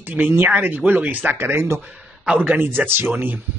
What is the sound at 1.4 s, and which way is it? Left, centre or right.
Speech, right.